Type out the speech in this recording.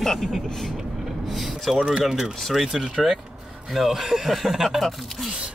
So what are we gonna do? Straight to the track? No.